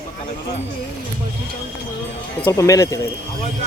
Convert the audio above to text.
ಒಂದು ಸ್ವಲ್ಪ ಮೇಲೆ ಎತ್ತಿದೆ ಇದು.